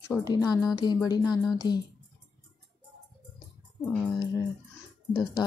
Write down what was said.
छोटी नानो थी, बड़ी नानो थी और।